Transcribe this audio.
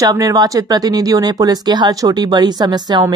नवनिर्वाचित प्रतिनिधियों ने पुलिस के हर छोटी बड़ी समस्याओं में।